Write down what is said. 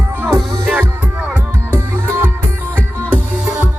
น้องโน่แอร์ของน้องโน่แล้ว